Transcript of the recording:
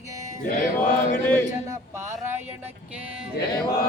ವಚನ ಪಾರಾಯಣಕ್ಕೆ.